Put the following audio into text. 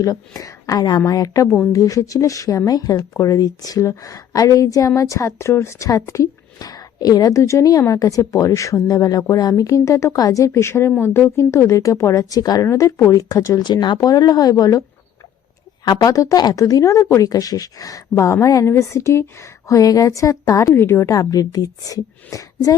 আর আমার একটা বন্ধু এসেছিলো, সে আমায় হেল্প করে দিচ্ছিল। আর এই যে আমার ছাত্র ছাত্রী, এরা দুজনেই আমার কাছে পড়ে সন্ধ্যাবেলা করে। আমি কিন্তু এত কাজের প্রেশারের মধ্যেও কিন্তু ওদেরকে পড়াচ্ছি, কারণ ওদের পরীক্ষা চলছে, না পড়ালে হয় বলো? আপাতত এতদিনও ওদের পরীক্ষা শেষ, বাবা মার অ্যানিভার্সিটি হয়ে গেছে, আর তার ভিডিওটা আপডেট দিচ্ছি। যাই।